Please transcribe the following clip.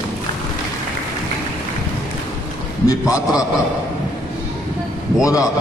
మీ పాత్ర, హోదా.